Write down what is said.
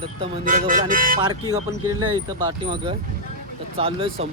दत्त मंदिराजवळ आणि पार्किंग आपण केलेलं आहे इथं पाठीमागं. तर चाललोय.